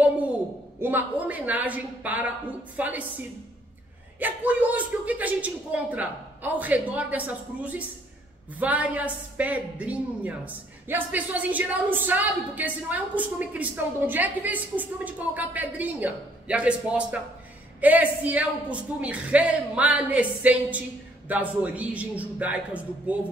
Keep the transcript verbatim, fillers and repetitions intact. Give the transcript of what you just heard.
Como uma homenagem para o falecido. E é curioso que o que a gente encontra ao redor dessas cruzes? Várias pedrinhas. E as pessoas em geral não sabem, porque esse não é um costume cristão. De onde é que vem esse costume de colocar pedrinha? E a resposta: esse é um costume remanescente das origens judaicas do povo.